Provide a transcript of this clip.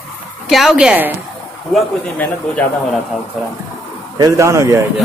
क्या हो गया है? हुआ कुछ नहीं, मेहनत बहुत ज्यादा हो रहा था, थोड़ा हेल्थ डाउन हो गया है क्या?